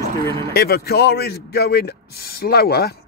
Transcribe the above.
If a car is going slower